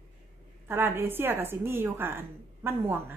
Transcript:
ถ้าร้านเอเชียก็สิมีอยู่ค่ะ อันมันม่วงนะ